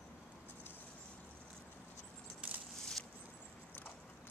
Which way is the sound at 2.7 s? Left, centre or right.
Centre.